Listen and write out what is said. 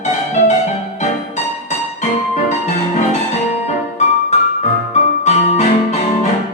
(no speech)